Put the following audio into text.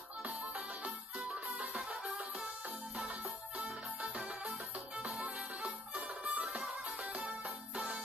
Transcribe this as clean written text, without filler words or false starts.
(no speech)